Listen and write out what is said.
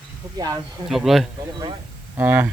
ทุกอย่าง จบเลย เรียบร้อย